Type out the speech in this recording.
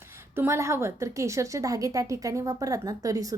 तुम्हाला हवं तर केशरचे धागे त्या ठिकाणी वापरलात ना तरीसुद्धा.